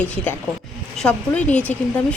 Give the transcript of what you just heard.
দেখো সবগুলোই নিয়েছি, কিন্তু আমি।